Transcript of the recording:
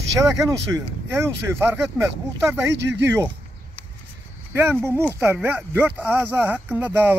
Şebekenin suyu, evin suyu fark etmez. Muhtarda hiç ilgi yok. Ben bu muhtar ve 4 aza hakkında dava.